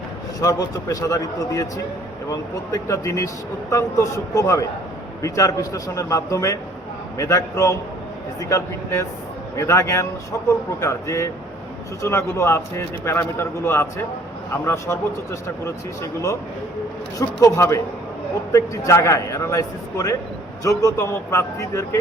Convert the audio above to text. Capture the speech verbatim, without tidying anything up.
সর্বোচ্চ পেশাদারিত্ব দিয়েছি এবং প্রত্যেকটা জিনিস অত্যন্ত সূক্ষ্মভাবে বিচার বিশ্লেষণের মাধ্যমে মেধাক্রম, ফিজিক্যাল ফিটনেস, মেধাজ্ঞান, সকল প্রকার যে সূচনাগুলো আছে, যে প্যারামিটারগুলো আছে, আমরা সর্বোচ্চ চেষ্টা করেছি সেগুলো সূক্ষ্মভাবে প্রত্যেকটি জায়গায় অ্যানালাইসিস করে যোগ্যতম প্রার্থীদেরকে।